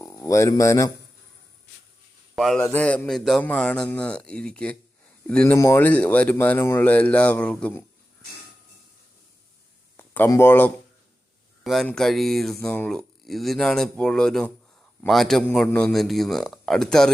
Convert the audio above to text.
വരുമാനം വളരെ മിതമാണെന്ന് ഇരിക്കെ ഇതിന് മുകളിൽ വരുമാനമുള്ള എല്ലാവർക്കും കമ്പോളം വാങ്ങാൻ കഴിയുന്നുള്ളൂ. ഇതിനാണ് ഇപ്പോൾ ഒരു മാറ്റം കൊണ്ടുവന്നിരിക്കുന്നത്. അടുത്ത.